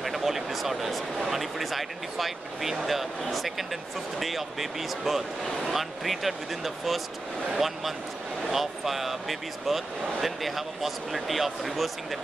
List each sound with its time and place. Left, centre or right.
0.0 s speech: centre